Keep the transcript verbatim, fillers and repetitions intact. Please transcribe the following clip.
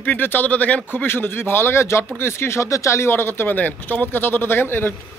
প্রিন্টের চাদরটা দেখেন খুবই সুন্দর, যদি ভালো লাগে ঝটপট করে স্ক্রিনশট দিয়ে চালিয়ে অর্ডার করতে পারেন। দেখেন চমৎকার চাদরটা দেখেন, এটা।